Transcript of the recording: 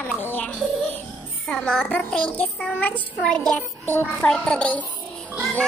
Man iya. So, mao to, thank you so much for guesting for today's.